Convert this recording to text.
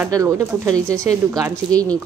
ꯂꯣꯏꯅ ꯄꯨꯊꯔꯤꯁꯦ ꯁꯦ ꯗꯨꯀꯥꯟꯁꯤꯒꯩꯅꯤꯀꯣ꯫